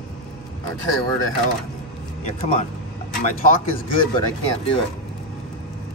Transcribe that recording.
Okay, where the hell? Yeah, come on. My talk is good, but I can't do it.